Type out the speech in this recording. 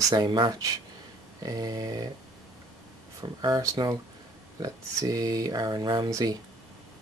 Same match. From Arsenal, let's see, Aaron Ramsey.